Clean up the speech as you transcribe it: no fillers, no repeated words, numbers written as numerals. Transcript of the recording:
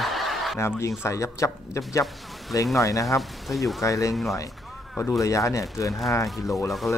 นะครับยิงใส่ยับยับยับยับเล็งหน่อยนะครับถ้าอยู่ไกลเล็งหน่อยเพราะดูระยะเนี่ยเกิน5 กิโลเราก็เริ่ม